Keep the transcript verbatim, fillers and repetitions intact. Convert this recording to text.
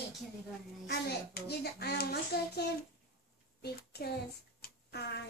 Kindergarten, I I mean, you know, I don't look like him because I.